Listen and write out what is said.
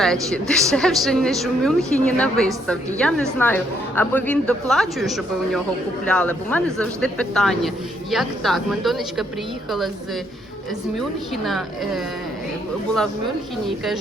Речі, дешевше, ніж у Мюнхені на виставці. Я не знаю, або він доплачує, щоб у нього купляли, бо в мене завжди питання, як так? Мене донечка приїхала з Мюнхена, була в Мюнхені і каже,